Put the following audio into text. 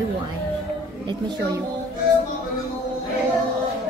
Why? Let me show you.